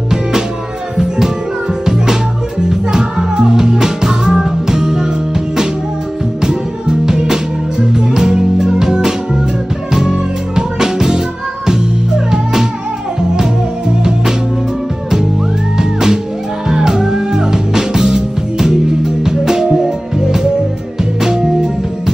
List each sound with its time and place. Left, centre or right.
2.7 s music: right
6.4 s music: right
15.8 s music: right